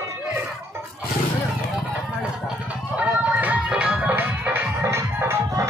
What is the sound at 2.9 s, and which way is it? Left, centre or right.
Music, centre.